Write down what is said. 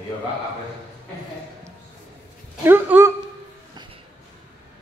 Iya, Kak.